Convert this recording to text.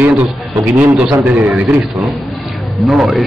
O 500 antes de Cristo, ¿no? No,